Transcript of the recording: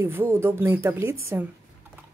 В удобные таблицы.